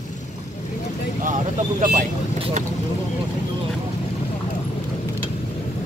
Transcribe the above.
Aro tabung kapai.